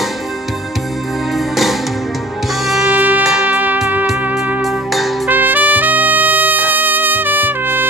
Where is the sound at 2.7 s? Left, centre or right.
Centre.